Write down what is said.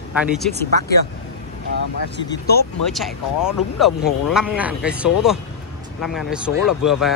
Đang đi chiếc Spark kia. Một FCT top mới chạy có đúng đồng hồ 5.000 cây số thôi. 5.000 cây số là vừa về.